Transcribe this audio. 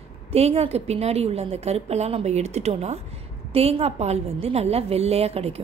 தேங்காய்க்கு பின்னாடி உள்ள அந்த கருப்பெல்லாம் நம்ம எடுத்துட்டோன்னா தேங்காய் பால் வந்து நல்லா வெள்ளையாக கிடைக்கும்.